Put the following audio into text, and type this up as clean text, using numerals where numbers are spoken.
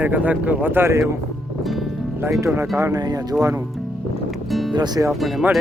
કદાચ વધારે એવું લાઇટોના કારણે અહીંયા જોવાનું દ્રશ્ય આપણને મળે.